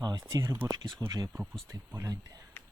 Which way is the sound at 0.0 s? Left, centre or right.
Right.